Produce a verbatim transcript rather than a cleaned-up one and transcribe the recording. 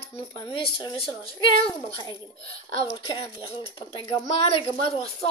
אלפיים עשרים ושלוש. כן, אבל כן, יש משפטי גמד, הגמד הוא.